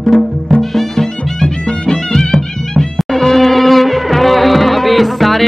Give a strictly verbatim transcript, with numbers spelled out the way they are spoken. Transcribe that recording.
तो अभी सारे।